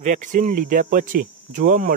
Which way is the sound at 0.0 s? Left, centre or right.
Right.